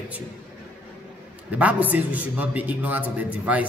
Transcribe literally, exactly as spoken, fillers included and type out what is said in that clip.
You. The Bible says we should not be ignorant of the device.